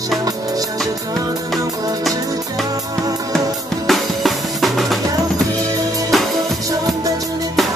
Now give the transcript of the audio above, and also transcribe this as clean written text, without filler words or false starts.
像是高的我知道。